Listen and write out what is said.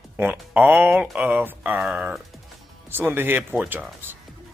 On all of our cylinder head port jobs.